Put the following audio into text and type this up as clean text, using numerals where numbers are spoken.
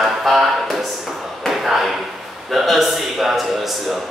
8x 啊会大于那24一贯要减24哦。